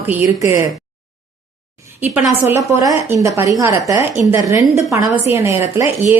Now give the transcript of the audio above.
இருக்கு. இப்ப நான் சொல்ல போற இந்த பரிகாரத்தை இந்த 2 பணவசிய நேரத்துல